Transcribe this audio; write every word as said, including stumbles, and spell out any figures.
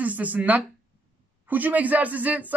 Listesinden. Hücum egzersizi.